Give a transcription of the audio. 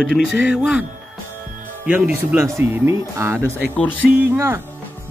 Jenis hewan. Yang di sebelah sini ada seekor singa.